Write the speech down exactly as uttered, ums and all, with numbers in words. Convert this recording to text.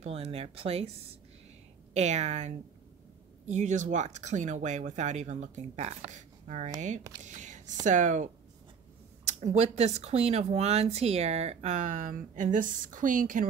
In their place, and you just walked clean away without even looking back. All right. So with this Queen of Wands here, um, and this queen can